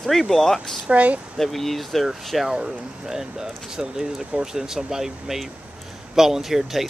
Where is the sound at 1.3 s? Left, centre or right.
Centre.